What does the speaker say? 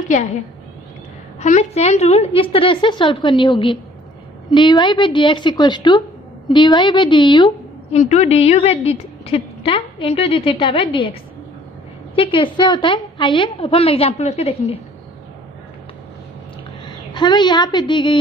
क्या है। हमें चेन रूल इस तरह से सॉल्व करनी होगी। Dy by dx equals to dy by du into du by d theta into d theta by dx। ये कैसे होता है, आइए अब हम एग्जाम्पल करके देखेंगे। हमें यहाँ पे दी गई।